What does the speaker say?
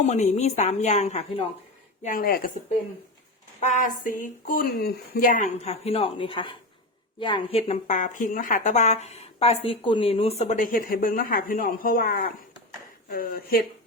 มื้อนี้มี3อย่างค่ะพี่น้อง อย่างแรกก็สิเป็น ปลาสีกุนย่างค่ะ พี่น้องนี่ค่ะ ย่างเฮ็ดน้ำปลาพริกนะคะแต่ว่าปลาสีกุนนี่หนูสบ่ได้เฮ็ดให้เบิ่งเนาะค่ะพี่น้องเพราะว่า เฮ็ด